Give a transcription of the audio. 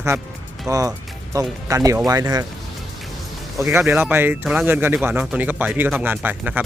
ครับ ก็ต้องกันเหนียวเอาไว้นะฮะ โอเคครับ เดี๋ยวเราไปชำระเงินกันดีกว่าเนาะตรงนี้ก็ปล่อยพี่เขาทำงานไปนะครับ